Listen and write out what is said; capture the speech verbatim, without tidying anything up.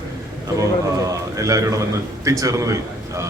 അപ്പോൾ എല്ലാവരും കൂടെ വന്ന് എത്തിച്ചേർന്നതിൽ ആ,